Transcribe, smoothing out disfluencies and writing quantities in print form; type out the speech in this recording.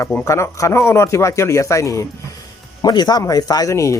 ครับผมคันเฮาเอาน็อตที่ว่าเกี่ยวละเอียดใส่นี่ มันสิทำให้สายตัวนี้